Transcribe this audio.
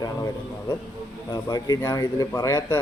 ആണ് വരുന്നത്. ബാക്കി ഞാൻ ഇതിൽ പറയാത്ത.